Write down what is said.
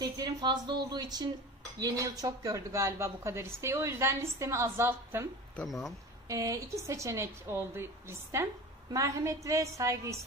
İsteklerim fazla olduğu için yeni yıl çok gördü galiba bu kadar isteği. O yüzden listemi azalttım. Tamam. İki seçenek oldu listem. Merhamet ve saygı.